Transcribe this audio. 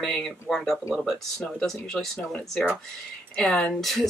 It warmed up a little bit to snow. It doesn't usually snow when it's zero. And